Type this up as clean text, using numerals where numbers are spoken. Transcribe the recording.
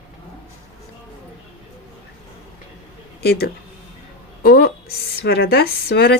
ಇದು ಓ ಸ್ವರದ ಸ್ವರ.